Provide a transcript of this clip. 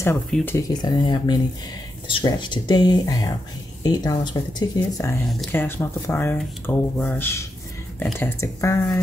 I have a few tickets. I didn't have many to scratch today. I have $8 worth of tickets. I have the cash multiplier, Gold Rush, Fantastic Five.